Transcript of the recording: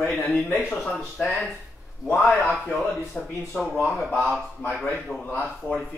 And it makes us understand why archaeologists have been so wrong about migration over the last 40,